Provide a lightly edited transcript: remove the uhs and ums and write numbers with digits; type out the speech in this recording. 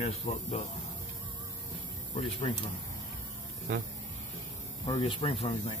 That's fucked up. Where your spring from? Huh? Where your spring from, you think?